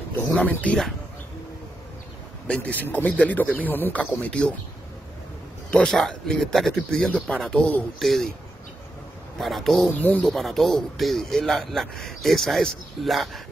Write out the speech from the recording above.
Esto es una mentira. 25.000 delitos que mi hijo nunca cometió. Toda esa libertad que estoy pidiendo es para todos ustedes. Para todo el mundo, para todos ustedes. Esa es la